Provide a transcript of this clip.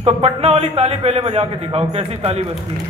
तो पटना वाली ताली पहले बजा के दिखाओ, कैसी ताली बजती है।